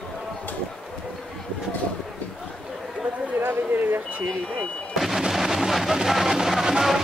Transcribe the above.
Vado di là a vedere gli arcieri, dai.